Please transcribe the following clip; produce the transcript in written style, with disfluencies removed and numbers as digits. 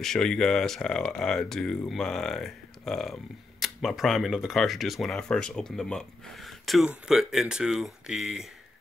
Show you guys how I do my priming of the cartridges when I first open them up to put into the